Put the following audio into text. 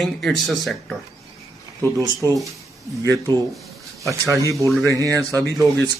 Its sector. तो दोस्तों, ये तो अच्छा ही बोल रहे हैं सभी लोग इस।